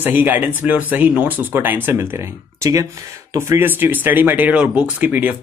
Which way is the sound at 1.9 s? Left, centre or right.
Right.